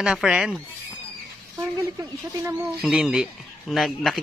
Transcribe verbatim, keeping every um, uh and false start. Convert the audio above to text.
Na friends. Parang galit yung isa, tinan mo. Hindi, hindi. Nag, nakik-